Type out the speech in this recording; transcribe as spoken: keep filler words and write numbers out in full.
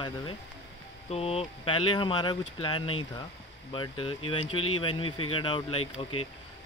By the way. तो पहले हमारा कुछ प्लान नहीं था, but eventually when we figured out like okay.